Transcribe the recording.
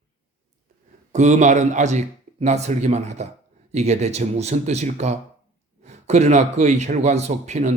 그 말은 아직 낯설기만 하다. 이게 대체 무슨 뜻일까? 그러나 그의 혈관 속 피는